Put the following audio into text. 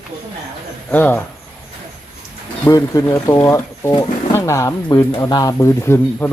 เออ บืนขึ้นเอาตัวข้างหน้ามันบืนเอาหน้าบืนขึ้นเพิ่น